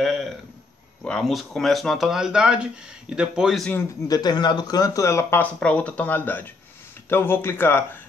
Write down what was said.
A música começa numa tonalidade e depois em determinado canto ela passa para outra tonalidade. Então eu vou clicar.